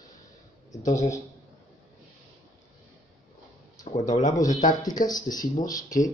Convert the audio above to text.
Entonces, cuando hablamos de tácticas, decimos que